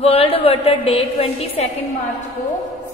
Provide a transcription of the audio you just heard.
World water day 22 मार्च को।